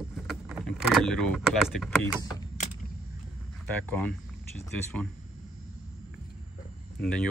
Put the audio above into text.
And put your little plastic piece back on, which is this one. And then you